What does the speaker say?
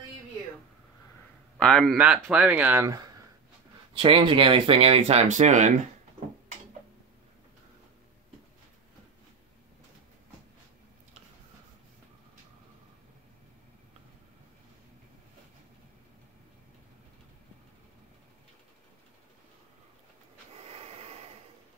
Leave you. I'm not planning on changing anything anytime soon.